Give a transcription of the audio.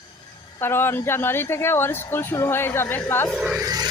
কারণ জানুয়ারি থেকে ওর স্কুল শুরু হয়ে যাবে ক্লাস।